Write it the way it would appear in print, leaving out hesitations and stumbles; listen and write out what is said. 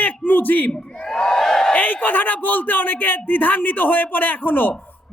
শেখ মুজিব। এই কথাটা বলতে অনেকে দ্বিধান্বিত হয়ে পড়ে এখনো।